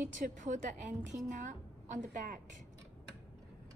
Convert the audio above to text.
Need to put the antenna on the back.